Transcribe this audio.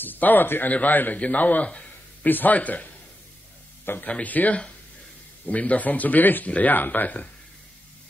Dauerte eine Weile, genauer bis heute. Dann kam ich her, um ihm davon zu berichten. Ja, und weiter.